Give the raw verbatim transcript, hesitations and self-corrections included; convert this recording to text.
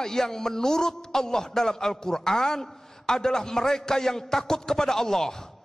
Yang menurut Allah dalam Al-Quran adalah mereka yang takut kepada Allah.